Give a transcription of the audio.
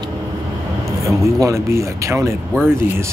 And we want to be accounted worthy. It